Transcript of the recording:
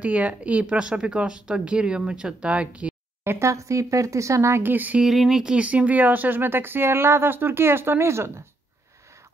Ή προσωπικώς τον κύριο Μητσοτάκη. Ετάχθη υπέρ της ανάγκης ειρηνικής συμβιώσεως μεταξύ Ελλάδας-Τουρκίας, τονίζοντας.